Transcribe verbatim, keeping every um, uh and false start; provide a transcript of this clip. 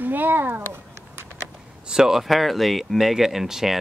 No. So apparently Mega Enchant.